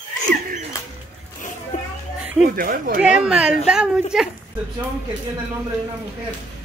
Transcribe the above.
¡Qué maldad, muchacha! Excepción que tiene el nombre de una mujer.